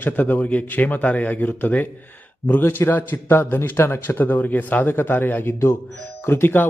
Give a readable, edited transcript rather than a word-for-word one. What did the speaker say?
ನಕ್ಷತ್ರದವರಿಗೆ ಕ್ಷೇಮ ತಾರೆಯಾಗಿರುತ್ತದೆ. ಮೃಗಶಿರ, ಚಿತ್ತ, ಧನಿಷ್ಠ ನಕ್ಷತ್ರದವರಿಗೆ ಸಾಧಕ ತಾರೆಯಾಗಿದ್ದು, ಕೃತಿಕಾ.